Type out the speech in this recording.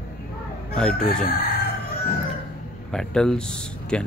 Hydrogen. Metals can